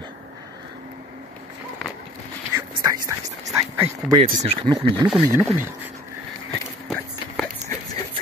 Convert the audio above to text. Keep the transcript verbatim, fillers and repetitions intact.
Stai, stai, stai, stai. Hai, cu băieții să ne jucăm. Nu cu mine, nu cu mine, nu cu mine. Hai, hai, hai, hai, hai.